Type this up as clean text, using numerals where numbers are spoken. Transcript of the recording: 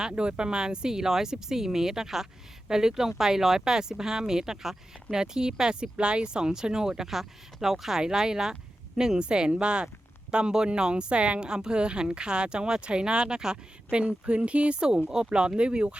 โดยประมาณ 414 เมตรนะคะ และลึกลงไป 185 เมตรนะคะ เนื้อที่ 80 ไร่ 2 โฉนดนะคะ เราขายไร่ละ 100,000 บาท ตำบลหนองแซง อำเภอหันคา จังหวัดชัยนาทนะคะ เป็นพื้นที่สูงโอบล้อมด้วยวิว